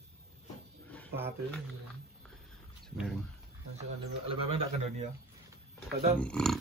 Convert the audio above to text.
Plat ini. Miring. Langsung lebih tak kendoni ya. Padahal.